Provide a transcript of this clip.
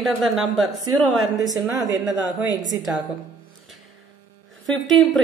Enter the number ஜீரோவாக இருந்துச்சுன்னா அது என்னதாகும்? எக்ஸிட் ஆகும். 15.